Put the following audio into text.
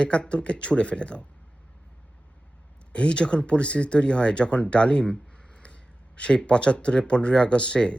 ৭১কে ছুঁড়ে ফেলে দাও। এই যখন পরিস্থিতি তৈরি হয়, যখন ডালিম সেই ৭৫-এর ১৫ই আগস্টে।